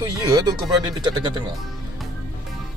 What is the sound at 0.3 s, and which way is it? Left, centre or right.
Speech, centre.